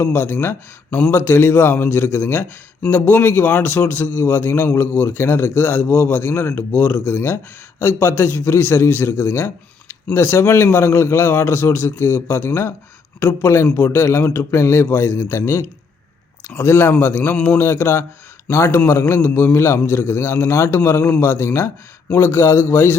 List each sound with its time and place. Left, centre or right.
0.0 s a man's voice: left
17.3 s speech: centre
17.6 s a man's voice: left